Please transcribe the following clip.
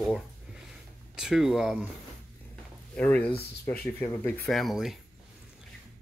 Or two areas, especially if you have a big family.